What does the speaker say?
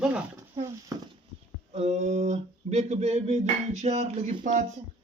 बघा. बेक बे, बे दोन चार, लगे पाच.